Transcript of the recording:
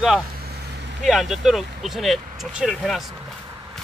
비 안 젖도록 우선에 조치를 해놨습니다.